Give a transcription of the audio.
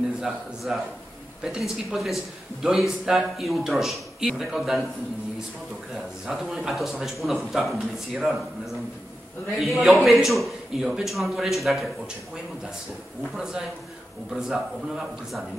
Za petrinjski potres doista i utroši. I rekao da nismo do kraja zadovoljni, a to sam već puno puta komunicirao, ne znam, i opet ću vam to reći, dakle, očekujemo da se ubrza obnova, ubrza.